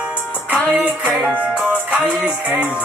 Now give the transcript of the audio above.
Kanye crazy, Kanye crazy.